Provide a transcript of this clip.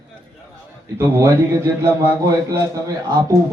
એ તો ભુવાજી કે જેટલા માગો એટલા તમે આપવું.